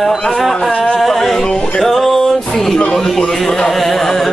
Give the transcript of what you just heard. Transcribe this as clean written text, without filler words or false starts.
I don't feel.